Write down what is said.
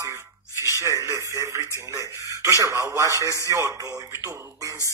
Fiṣẹ́ ẹ̀ lẹ̀, fi everything lẹ̀, tó ṣẹ̀ wá wáṣẹ́ sí ọ̀dọ̀ ibi tó ń gbé ń.